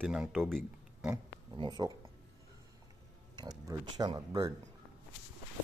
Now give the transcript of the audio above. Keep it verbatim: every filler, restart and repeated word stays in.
Ng tubig. Hmm? Umusok. Nag-blurred siya, nag-blurred.